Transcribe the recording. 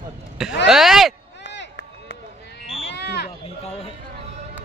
ए!